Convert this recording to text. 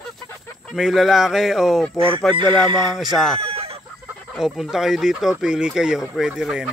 May lalaki, oh, 4-5 na lamang ang isa. O, punta kayo dito, pili kayo, pwede rin.